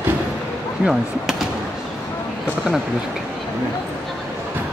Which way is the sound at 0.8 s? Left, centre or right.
Centre.